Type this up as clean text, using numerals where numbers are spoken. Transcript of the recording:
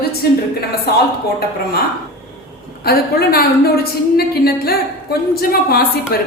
கொதிச்சுன்னு இருக்கு. நம்ம சால்ட் போட்ட அப்புறமா அதுக்குள்ள நான் இன்னொரு சின்ன கிண்ணத்துல கொஞ்சமா பாசிப்பருப்பு.